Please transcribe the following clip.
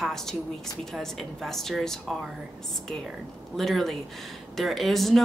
Past 2 weeks because investors are scared. Literally, there is no